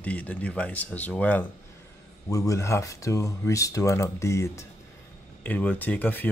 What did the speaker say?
The device as well. We will have to restore and update. It will take a few